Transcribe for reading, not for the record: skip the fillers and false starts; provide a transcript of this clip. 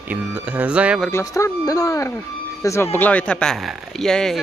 In zdaj je vrgla stran denar. Zdaj se pa po glavi tepe. Jej!